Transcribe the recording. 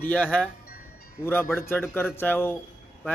दिया है पूरा बढ़ चढ़ कर, चाहे वो।